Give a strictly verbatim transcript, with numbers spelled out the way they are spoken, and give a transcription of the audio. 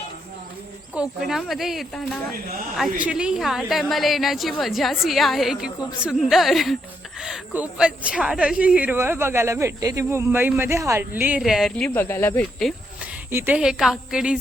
कोकणामध्ये येताना ॲक्च्युली ह्या टायमाला येण्याची मजाच ही आहे की खूप सुंदर, खूपच छान अशी हिरवळ बघायला भेटते. ती मुंबईमध्ये हार्डली, रेअरली बघायला भेटते. इथे हे काकडी.